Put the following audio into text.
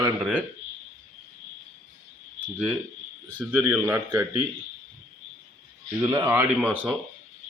Calendar இது சித்தரியல் நாட்காட்டி. இதில் ஆடி மாதம்.